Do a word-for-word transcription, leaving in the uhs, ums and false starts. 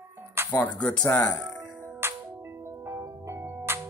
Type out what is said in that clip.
Funky good time.